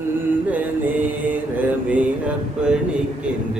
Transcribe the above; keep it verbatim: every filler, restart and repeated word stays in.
இந்த நேரமே அர்ப்பணிக்கின்றேன்.